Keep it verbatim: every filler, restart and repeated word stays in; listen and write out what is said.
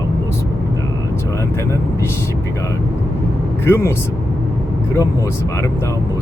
모습입니다. 저한테는 미시시피가 그 모습, 그런 모습, 아름다운 모습.